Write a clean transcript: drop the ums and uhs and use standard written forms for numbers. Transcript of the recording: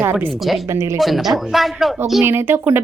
ఆరబోసుకుంటే ఇబ్బంది లేకుండా. నేనైతే ఒక కుండ.